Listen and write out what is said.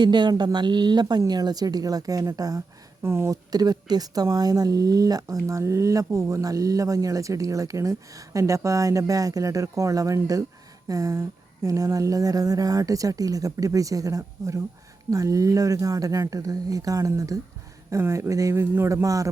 ഇതിന്റെ കണ്ട നല്ല ഭംഗിയുള്ള ചെടികളൊക്കെ കേട്ടാ. ഒത്തിരി വ്യത്യസ്തമായ നല്ല നല്ല പൂവ്, നല്ല ഭംഗിയുള്ള ചെടികളൊക്കെയാണ്. അതിന്റെ ബാക്കിലായിട്ടൊരു കുളമുണ്ട്. ഇങ്ങനെ നല്ല നിര നിരയായിട്ട് ചട്ടിയിലൊക്കെ പിടിപ്പിച്ചേക്കണം. ഒരു നല്ലൊരു ഗാർഡനായിട്ടിത് ഈ കാണുന്നത്. ഇത് ഇങ്ങോട്ട് മാറും.